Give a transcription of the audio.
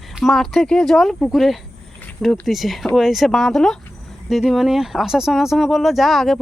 মাঠ থেকে জল পুকুরে ঢুকতেছে। ও এসে বাঁধলো, দিদিমণি আসার সঙ্গে সঙ্গে বললো যা আগে।